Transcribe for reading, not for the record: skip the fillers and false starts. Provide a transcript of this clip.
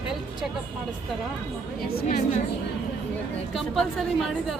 Health checkup ಮಾಡಿಸ್ತಾರಾ? Compulsory ಮಾಡಿದಾರ.